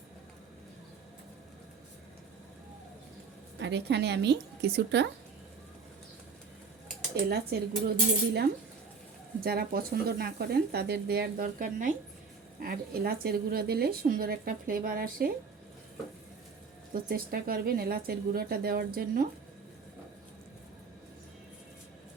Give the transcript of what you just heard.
আর এখানে আমি কিছুটা এলাচের গুঁড়ো দিয়ে দিলাম। যারা পছন্দ না করেন তাদের দেওয়ার দরকার নাই। আর এলাচের গুঁড়ো দিলে সুন্দর একটা ফ্লেভার আসে, তো চেষ্টা করবেন এলাচের গুঁড়োটা দেওয়ার জন্য।